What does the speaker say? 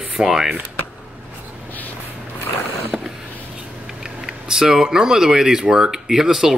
Fine. So normally the way these work, you have this little